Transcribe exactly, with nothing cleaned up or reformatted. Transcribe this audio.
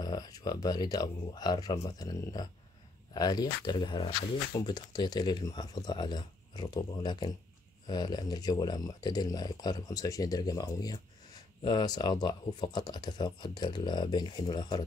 أجواء باردة أو حارة مثلا عالية، درجة حرارة عالية، أقوم بتغطيته للمحافظة على الرطوبة. ولكن لأن الجو الآن معتدل ما يقارب خمسة وعشرين درجة مئوية، سأضعه فقط، أتفقد بين الحين والآخر.